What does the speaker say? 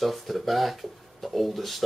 Stuff to the back, the oldest stuff.